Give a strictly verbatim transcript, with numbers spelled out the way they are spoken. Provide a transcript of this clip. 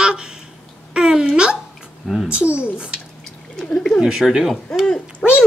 Um, make Mm. cheese. You sure do. Mm. We